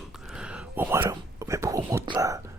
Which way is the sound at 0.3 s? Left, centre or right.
Centre.